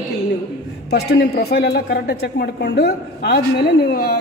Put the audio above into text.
ನೀವು ಫಸ್ಟು ನಿಮ್ಮ ಪ್ರೊಫೈಲೆಲ್ಲ ಕರೆಕ್ಟಾಗಿ ಚೆಕ್ ಮಾಡಿಕೊಂಡು ಆದಮೇಲೆ ನೀವು.